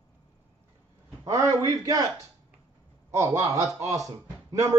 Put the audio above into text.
All right, we've got, oh, wow, that's awesome. Number